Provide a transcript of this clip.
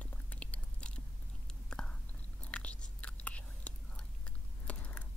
More videos that I'm making, just showing you like.